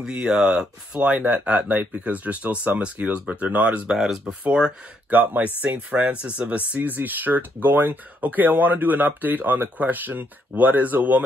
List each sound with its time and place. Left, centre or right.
0.0 s speech: centre
3.9 s speech: centre
5.1 s speech: right